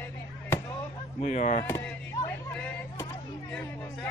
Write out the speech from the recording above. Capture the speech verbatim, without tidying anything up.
We are.